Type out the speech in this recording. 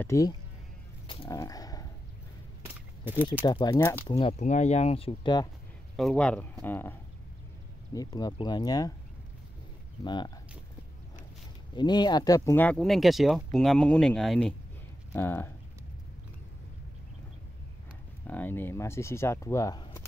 Jadi sudah banyak bunga-bunga yang sudah keluar. Nah, ini bunga-bunganya. Nah, ini ada bunga kuning guys ya, bunga menguning. Nah, ini. Nah, ini masih sisa dua.